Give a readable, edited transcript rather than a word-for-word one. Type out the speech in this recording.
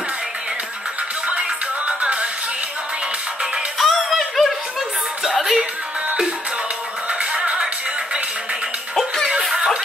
Oh my god, she looks stunning! Okay.